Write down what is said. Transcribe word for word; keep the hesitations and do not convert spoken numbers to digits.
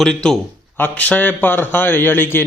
ಕುರಿತು ಆಕ್ಷೇಪಾರ್ಹ ಹೇಳಿಕೆ.